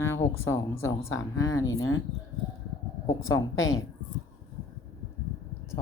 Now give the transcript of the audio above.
562 235นี่นะ628